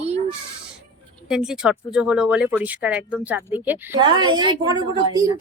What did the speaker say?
Recently ছট পুজো হলো বলে পরিষ্কার একদম চারদিকে। হ্যাঁ, এই বড় বড় তিন।